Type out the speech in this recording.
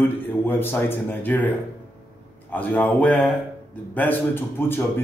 A website in Nigeria. As you are aware, the best way to put your